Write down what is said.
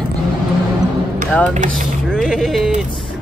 Down these streets.